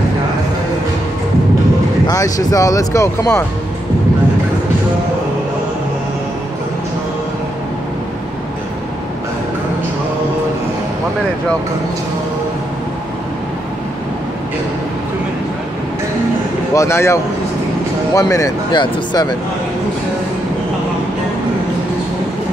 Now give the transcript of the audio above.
All right, Giselle, let's go. Come on. 1 minute, Joe. 2 minutes, right? Well, now you have 1 minute. Yeah, to 7.